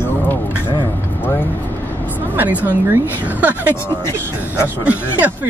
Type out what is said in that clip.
Oh, damn, boy. Somebody's hungry. Oh, shit. That's what it is.